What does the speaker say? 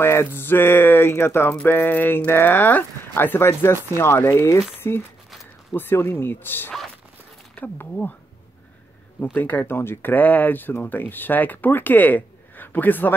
Moedinha também, né? Aí você vai dizer assim, olha, esse o seu limite. Acabou. Não tem cartão de crédito, não tem cheque. Por quê? Porque você só vai